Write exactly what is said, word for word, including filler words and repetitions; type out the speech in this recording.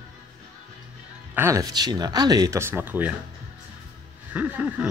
Ale wcina, ale jej to smakuje.